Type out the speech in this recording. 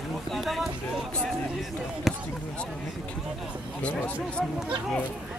Und der nächste, da beschäftigen wir uns noch mit den Kindern. Das war 6 Uhr. Ja.